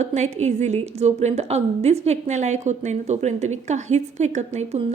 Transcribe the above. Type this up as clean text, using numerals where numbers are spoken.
नाहीत इझिली. जोपर्यंत अगदीच फेकण्यालायक होत नाही ना, तोपर्यंत मी काहीच फेकत नाही. पुन्हा.